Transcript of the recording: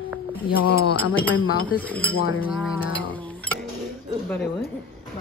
Y'all, I'm like, my mouth is watering right now. But it what?